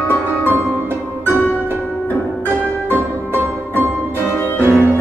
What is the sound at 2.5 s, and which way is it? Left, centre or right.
Music, centre.